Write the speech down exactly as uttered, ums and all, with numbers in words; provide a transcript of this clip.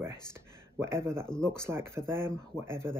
Rest, whatever that looks like for them, whatever.